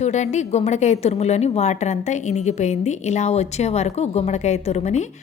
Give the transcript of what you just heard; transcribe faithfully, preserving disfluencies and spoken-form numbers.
చూడండి, గుమ్మడికాయ తురుములోని వాటర్ అంతా ఇనిగిపోయింది. ఇలా వచ్చే వరకు గుమ్మడికాయ తురుముని.